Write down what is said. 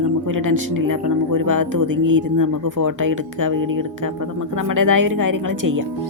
നമുക്ക് വലിയ ടെൻഷനില്ല. അപ്പോൾ നമുക്കൊരു ഭാഗത്ത് ഒതുങ്ങിയിരുന്ന് നമുക്ക് ഫോട്ടോ എടുക്കുക, വീഡിയോ എടുക്കുക. അപ്പോൾ നമുക്ക് നമ്മുടേതായ ഒരു കാര്യങ്ങൾ ചെയ്യാം.